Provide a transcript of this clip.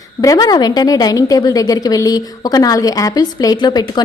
భ్రమర వెంటనే dining table దగ్గరికి వెళ్ళి ఒక 4 యాపిల్స్ ప్లేట్లో పెట్టుకొని.